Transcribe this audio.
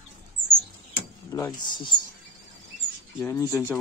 Là, ici, il y a un nid.